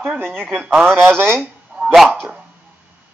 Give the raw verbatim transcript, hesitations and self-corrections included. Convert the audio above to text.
Then you can earn as a doctor.